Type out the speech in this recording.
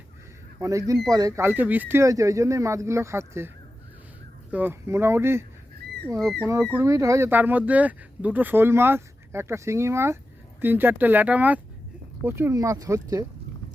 অনেকদিন পরে, কালকে বৃষ্টি হয়েছে, ওই জন্যই মাছগুলো খাচ্ছে। তো মোটামুটি 15-20 মিনিট হয়েছে, তার মধ্যে দুটো শোল মাছ, একটা শিঙি মাছ, 3-4টে ল্যাটা মাছ, প্রচুর মাছ হচ্ছে।